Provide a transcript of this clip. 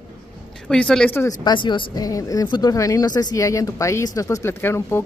Oye, Sol, estos espacios en fútbol femenino, no sé si hay en tu país, ¿nos puedes platicar un poco?